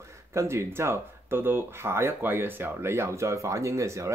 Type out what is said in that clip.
跟住然之後到下一季嘅時候，你又再反映嘅時候咧。